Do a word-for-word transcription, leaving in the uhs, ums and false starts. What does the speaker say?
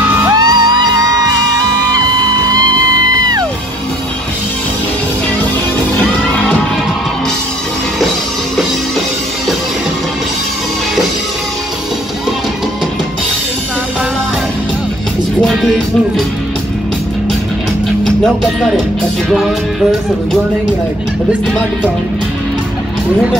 It's one big movie. No, that's not it. That's the wrong verse. I was running and I, I missed the microphone. You're here now.